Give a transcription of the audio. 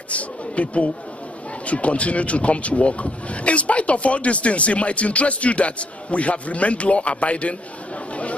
People to continue to come to work. In spite of all these things, it might interest you that we have remained law-abiding.